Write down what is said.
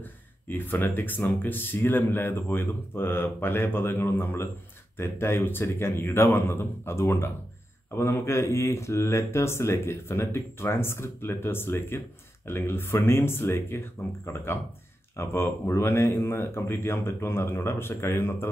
ഈ ഫൊനറ്റിക്സ് നമുക്ക് ശീലമില്ലാതെ പോയതും പല പദങ്ങളും നമ്മൾ തെറ്റായി ഉച്ചരിക്കാൻ ഇടവന്നതും അതുകൊണ്ടാണ്. അപ്പോൾ നമുക്ക് ഈ ലെറ്റേഴ്സിലേക്ക്, ഫൊനറ്റിക് ട്രാൻസ്ക്രിപ്റ്റ് ലെറ്റേഴ്സിലേക്ക് അല്ലെങ്കിൽ ഫൊണീംസിലേക്ക് നമുക്ക് കടക്കാം. അപ്പോൾ മുഴുവനെ ഇന്ന് കംപ്ലീറ്റ് ചെയ്യാൻ പറ്റുമെന്ന് അറിഞ്ഞൂടാ, പക്ഷെ കഴിയുന്നത്ര.